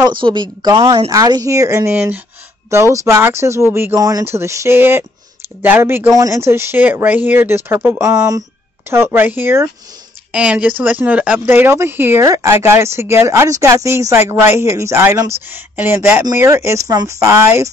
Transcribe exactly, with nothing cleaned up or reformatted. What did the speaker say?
Totes will be gone and out of here, and then those boxes will be going into the shed. That'll be going into the shed right here, this purple um tote right here. And just to let you know the update over here, I got it together. I just got these like right here, these items. And then that mirror is from five.